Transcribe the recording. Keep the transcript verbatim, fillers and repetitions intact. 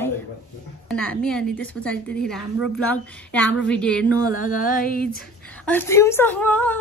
हामी अनि त्यस पछाडि त्यतिखेर हाम्रो ब्लग या हाम्रो भिडियो हेर्नु होला गाइज। दिउँसोमा।